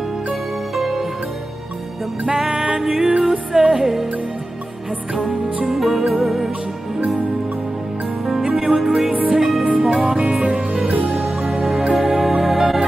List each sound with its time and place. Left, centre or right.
0.7 s music: centre
2.2 s music: centre
5.7 s music: centre
8.5 s music: centre
10.4 s music: right
11.1 s music: centre